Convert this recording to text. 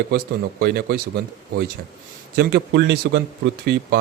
વસ્તુનો કોઈને કોઈ સુગંધ હોય છે. જેમ કે ફૂલની સુગંધ પૃથ્વી.